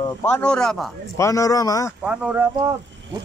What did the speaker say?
Panorama. Panorama. Panorama.